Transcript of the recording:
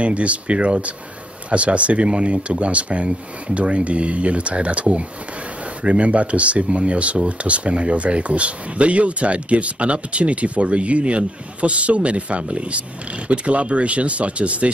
In this period, as you are saving money to go and spend during the Yuletide at home, remember to save money also to spend on your vehicles. The Yuletide gives an opportunity for reunion for so many families. With collaborations such as this.